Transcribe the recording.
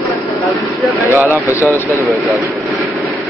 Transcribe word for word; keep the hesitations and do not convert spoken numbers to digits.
نگاه الان فشارش خیلی بهتر شد.